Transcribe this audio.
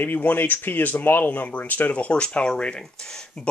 Maybe 1 HP is the model number instead of a horsepower rating.